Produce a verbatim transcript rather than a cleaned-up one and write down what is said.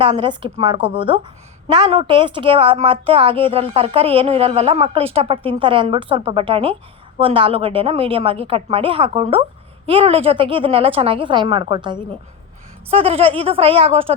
ಅಂದರೆ ಸ್ಕಿಪ್ ಮಾಡ್ಕೋಬೋದು. ನಾನು ಟೇಸ್ಟ್ಗೆ ಮತ್ತು ಹಾಗೆ ಇದರಲ್ಲಿ ತರಕಾರಿ ಏನೂ ಇರಲ್ವಲ್ಲ, ಮಕ್ಕಳು ಇಷ್ಟಪಟ್ಟು ತಿಂತಾರೆ ಅಂದ್ಬಿಟ್ಟು ಸ್ವಲ್ಪ ಬಟಾಣಿ, ಒಂದು ಆಲೂಗಡ್ಡೆನ ಮೀಡಿಯಮ್ ಆಗಿ ಕಟ್ ಮಾಡಿ ಹಾಕ್ಕೊಂಡು ಈರುಳ್ಳಿ ಜೊತೆಗೆ ಇದನ್ನೆಲ್ಲ ಚೆನ್ನಾಗಿ ಫ್ರೈ ಮಾಡ್ಕೊಳ್ತಾ ಇದ್ದೀನಿ. ಸೊ ಇದ್ರ ಜೊ ಇದು ಫ್ರೈ ಆಗೋಷ್ಟೊತ್ತಿಗೆ.